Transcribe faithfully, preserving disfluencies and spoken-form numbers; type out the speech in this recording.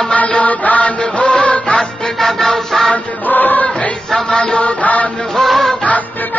সামালো ধান হো, কাস্তে দাও শান হো, এই সামালো ধান হো, কাস্তে।